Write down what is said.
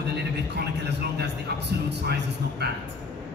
A little bit conical as long as the absolute size is not bad.